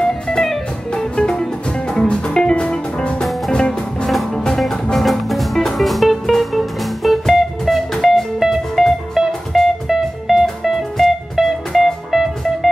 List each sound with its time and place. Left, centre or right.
0.0 s music: centre